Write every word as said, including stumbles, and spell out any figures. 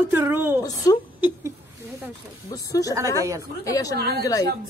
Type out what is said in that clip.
الروح. بصوا بصوا. أنا جاية لكم. هي عشان ring light.